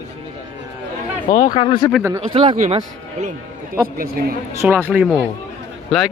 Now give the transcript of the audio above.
Oh, Carlisnya pinten? Oh, sudah laku ya, Mas? Belum, itu Oh. 11.5. 11.5. Lah.